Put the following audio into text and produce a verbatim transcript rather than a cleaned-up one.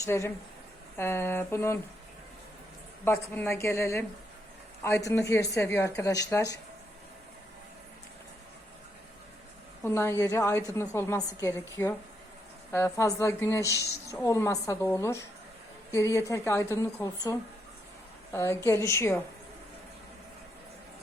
Ee, bunun bakımına gelelim. Aydınlık yer seviyor arkadaşlar. Bunların yeri aydınlık olması gerekiyor. Ee, fazla güneş olmasa da olur. Yeri yeter ki aydınlık olsun. Ee, gelişiyor.